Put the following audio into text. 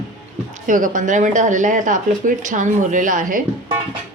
हे बघा, 15 मिनटं झालेलं आहे. आता आपलं पीठ छान मुरलेलं आहे.